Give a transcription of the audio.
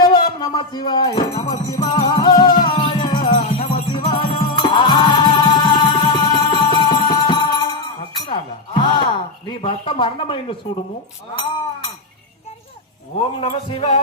ఓం నమ శివాయ నమ శివాయ నమ శివాయ. భక్తురాలా, నీ భర్త మరణమైంది చూడుము. ఓం నమ శివాయ.